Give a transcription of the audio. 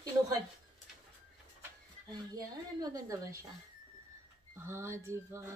Kinuha niya. Ayan, maganda ba siya? Ah, di ba?